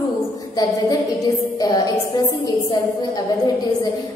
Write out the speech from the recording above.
Prove that whether it is expressing itself, whether it is